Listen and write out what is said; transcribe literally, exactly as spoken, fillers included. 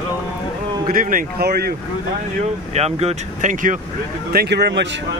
Good evening. How are you? Good, you? Yeah, I'm good. Thank you. Thank you very much.